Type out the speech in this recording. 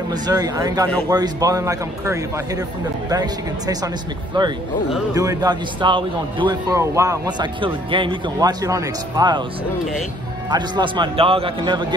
Missouri. I ain't got no worries balling like I'm Curry. If I hit it from the back, she can taste on this McFlurry. Oh. Do it doggy style, we gon' do it for a while. Once I kill the game, you can watch it on X-Files. Okay. I just lost my dog, I can never get.